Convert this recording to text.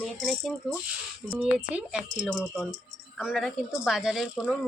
এখানে কিন্তু নিয়েছি 1 কিলো মতন। আপনারা কিন্তু বাজারের কোনো